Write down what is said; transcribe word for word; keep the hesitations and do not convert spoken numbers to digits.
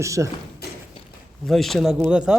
Jeszcze wejście na górę tam.